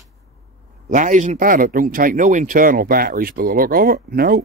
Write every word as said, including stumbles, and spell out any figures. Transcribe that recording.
That isn't bad. It don't take no internal batteries by the look of it. No.